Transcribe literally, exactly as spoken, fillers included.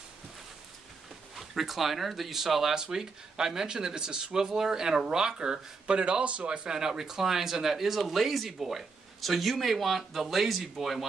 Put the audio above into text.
Recliner that you saw last week. I mentioned that it's a swiveler and a rocker, but it also, I found out, reclines, and that is a lazy boy. So you may want the lazy boy one.